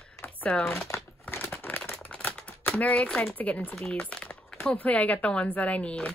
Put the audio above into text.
So I'm very excited to get into these. Hopefully I get the ones that I need.